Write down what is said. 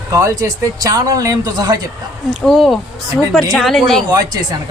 Call చేస్తే channel name తో సహా చెప్తా. ఓ సూపర్, ఛాలెంజింగ్. Watch చేశాను.